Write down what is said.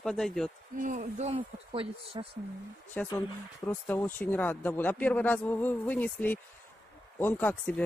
Подойдет. Ну, дома подходит, сейчас он. Сейчас он просто очень рад, доволен. А первый раз вы вынесли, он как себя?